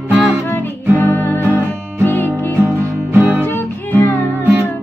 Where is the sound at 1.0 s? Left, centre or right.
Left.